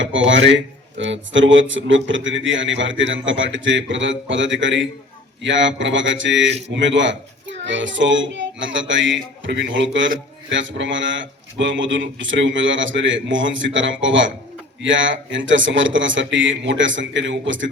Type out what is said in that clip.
पवारे, सर्वच लोकप्रतिनिधी आणि भारतीय जनता पार्टीचे पदाधिकारी, या प्रभागाचे उमेदवार सौ नंदाताई प्रवीण होळकर, त्याचप्रमाणे ब मधून दुसरे उमेदवार असलेले मोहन सीताराम पवार यांच्या समर्थनासाठी मोठ्या संख्येने उपस्थित.